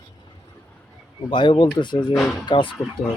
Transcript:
ভাইও বলতেছে যে কাজ করতে হবে।